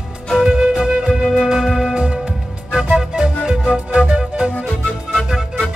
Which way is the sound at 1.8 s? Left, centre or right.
Centre.